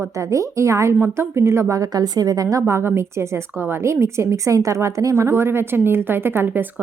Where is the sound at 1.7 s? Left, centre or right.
Right.